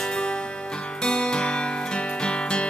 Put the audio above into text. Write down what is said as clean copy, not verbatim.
(no speech)